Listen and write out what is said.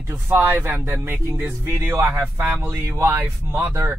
To 5 and then making this video. I have family, wife, mother.